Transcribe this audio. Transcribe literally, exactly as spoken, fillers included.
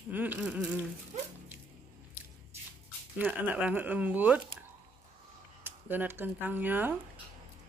Hmm, hmm, hmm, hmm. Ini enak banget, lembut. Donat kentangnya.